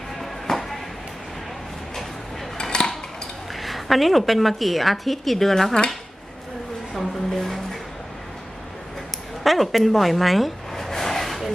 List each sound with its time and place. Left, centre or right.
0.5 s a sound: centre
2.6 s dishes: left
3.5 s a woman's voice: centre
6.9 s a sound: centre
9.4 s speech: centre
10.9 s vehicle: centre